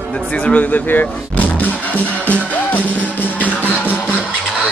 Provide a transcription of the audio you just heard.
Did Caesar really live here?